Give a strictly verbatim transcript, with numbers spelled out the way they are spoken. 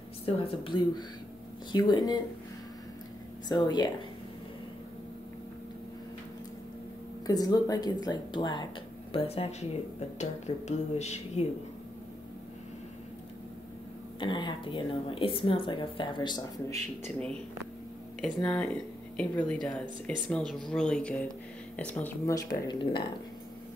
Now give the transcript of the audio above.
Still has a blue hue in it. So yeah. Because it looked like it's like black, but it's actually a darker bluish hue. And I have to get another one. It smells like a fabric softener sheet to me. It's not, it really does. It smells really good. It smells much better than that.